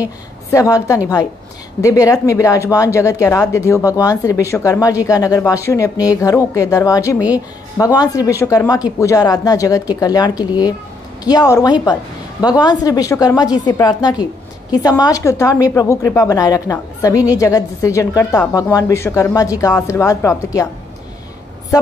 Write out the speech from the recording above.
सहभागिता निभाई। दिव्य रथ में विराजमान जगत के आराध्य देव भगवान श्री विश्वकर्मा जी का नगरवासियों ने अपने घरों के दरवाजे में भगवान श्री विश्वकर्मा की पूजा आराधना जगत के कल्याण के लिए किया और वहीं पर भगवान श्री विश्वकर्मा जी से प्रार्थना की कि समाज के उत्थान में प्रभु कृपा बनाए रखना। सभी ने जगत सृजनकर्ता भगवान विश्वकर्मा जी का आशीर्वाद प्राप्त किया।